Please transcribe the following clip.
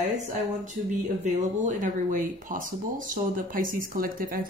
I want to be available in every way possible, so the Pisces Collective and